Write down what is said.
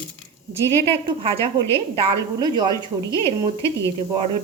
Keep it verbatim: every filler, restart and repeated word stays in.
জিরেটা একটু ভাজা হলে ডালগুলো জল ঝরিয়ে এর মধ্যে দিয়ে দেবো। অড়হর।